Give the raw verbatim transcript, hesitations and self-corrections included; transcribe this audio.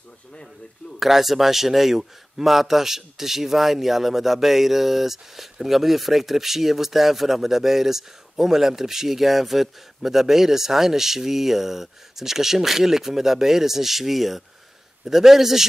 כריסה בין שיניה, מה תשיבנו על המדברת? רבן גמליאל פרעגט רבי יהושע וואס וועסטו ענטפערן אויף מדברת? אמר להם, האט רבי יהושע געענטפערט, מדברת היינו שבויה, ס'איז נישט קיין שום חילוק פון מדברת און שבויה. מדברת איז.